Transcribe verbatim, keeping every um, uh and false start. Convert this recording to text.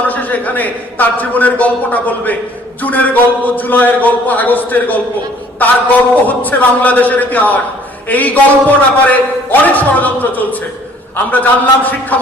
মানুষ এসে এখানে তার জীবনের গল্পটা বলবে। জুনের গল্প, জুলাইয়ের গল্প, আগস্টের গল্প, তার গল্প হচ্ছে বাংলাদেশের ইতিহাস। এই গল্পর ব্যাপারে অনেক ষড়যন্ত্র চলছে। আমরা জানলাম শিক্ষা।